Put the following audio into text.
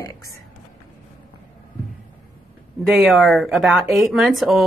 They are about 8 months old.